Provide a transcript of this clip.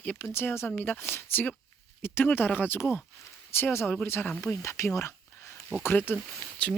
예쁜 최여사입니다. 지금 이 등을 달아가지고 최여사 얼굴이 잘 안 보인다. 빙어랑. 뭐 그랬던.